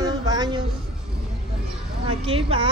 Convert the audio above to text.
Los baños. Aquí va.